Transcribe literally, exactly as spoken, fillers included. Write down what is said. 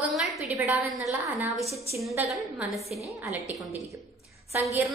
രോഗങ്ങൾ പിടിപെടാമെന്നുള്ള അനാവശ്യ ചിന്തകൾ മനസ്സിനെ അലട്ടിക്കൊണ്ടിരിക്കും. സങ്കീർണ.